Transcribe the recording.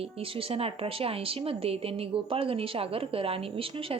इसवी सन 1880मध्ये त्यांनी गोपाळ गणेश आगरकर आणि विष्णुशास्त्री.